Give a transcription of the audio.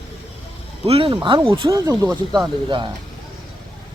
원래는 15,000원 정도가 적당한데, 그죠?